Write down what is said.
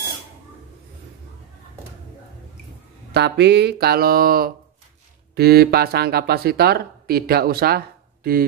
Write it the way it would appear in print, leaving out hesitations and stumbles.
Tapi kalau dipasang kapasitor tidak usah di